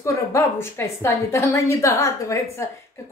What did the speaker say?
Скоро бабушкой станет, она не догадывается.